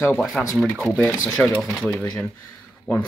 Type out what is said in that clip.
But I found some really cool bits. I showed it off on Toy Division. One.